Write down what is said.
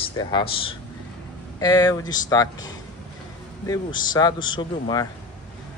Esse terraço é o destaque, debruçado sobre o mar.